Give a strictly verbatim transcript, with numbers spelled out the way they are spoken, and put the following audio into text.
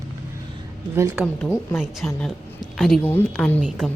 Welcome to my channel அறிவோம் ஆன்மீகம்.